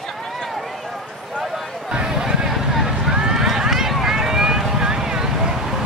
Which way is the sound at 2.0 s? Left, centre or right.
Centre.